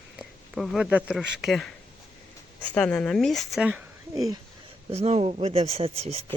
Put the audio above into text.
Погода трошки стане на місце і знову буде все цвісти.